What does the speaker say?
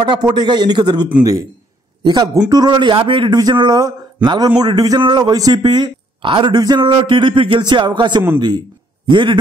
పోటాపోటీగా ఎన్నిక జరుగుతుంది. ఇక గుంటూరులోని 57 డివిజన్లలో 43 డివిజన్లలో వైసీపీ, 6 డివిజన్లలో టీడీపీ గెలిచే అవకాశం ఉంది. 7